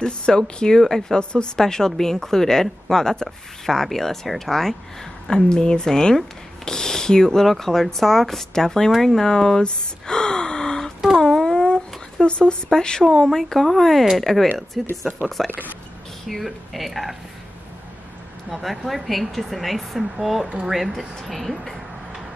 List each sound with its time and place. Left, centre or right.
0.0 s speech: centre
9.6 s gasp: left
11.1 s a sound: centre
12.7 s speech: centre
18.5 s speech: centre